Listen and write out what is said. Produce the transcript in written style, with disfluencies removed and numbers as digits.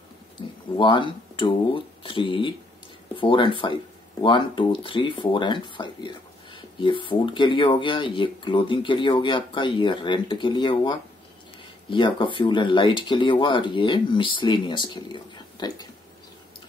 1 2 3 4 and 5, 1 2 3 4 and 5। ये देखो, ये फूड के लिए हो गया, ये क्लोथिंग के लिए हो गया आपका, ये रेंट के लिए हुआ, ये आपका fuel and light के लिए हुआ, और ये मिसलेनियस के लिए हो गया, ठीक है।